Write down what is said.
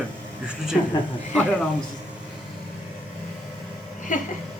Güçlü çekiyor. Hala namussuz.